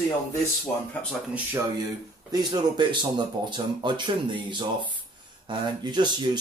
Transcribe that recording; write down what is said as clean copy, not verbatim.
See on this one, perhaps I can show you these little bits on the bottom. I trim these off, and you just use